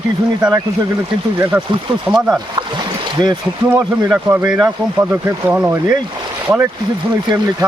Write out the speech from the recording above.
শুনি তারা কিছু, কিন্তু একটা সুস্থ সমাধান যে শুকনো মৌসুম এরা করবে, এরকম পদক্ষেপ কখনো হয়নি। এই অনেক কিছু শুনেছি এমনি।